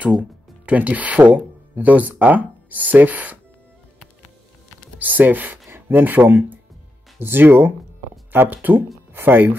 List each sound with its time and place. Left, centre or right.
0.7 s speech: right
4.9 s speech: right